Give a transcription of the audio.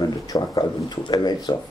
And the truck over and took their heads off.